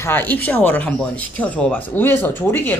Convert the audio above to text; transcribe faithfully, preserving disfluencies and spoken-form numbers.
다 입 샤워를 한번 시켜줘 봤어요. 위에서 조리개로.